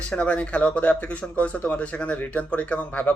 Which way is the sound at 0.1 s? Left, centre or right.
Centre.